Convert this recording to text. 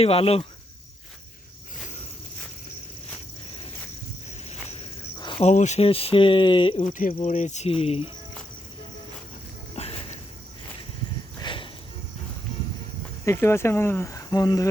ভালো। অবশেষে উঠে পড়েছি। দেখতে পাচ্ছেন বন্ধুরা।